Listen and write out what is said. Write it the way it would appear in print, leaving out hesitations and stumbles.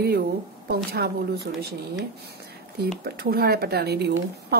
တွေကိုပုံချဖို့လို့ဆိုလို့ရှိရင် ဒီထိုးထားတဲ့ pattern လေးတွေကိုမှောက်